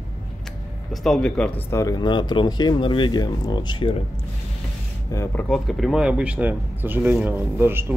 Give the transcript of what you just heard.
Достал две карты старые на Тронхейм, Норвегия, вот шхеры. Прокладка прямая обычная, к сожалению, даже штурм.